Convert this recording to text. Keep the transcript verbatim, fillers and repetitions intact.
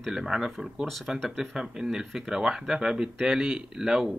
اللي معانا في الكورس، فانت بتفهم ان الفكرة واحدة. فبالتالي لو.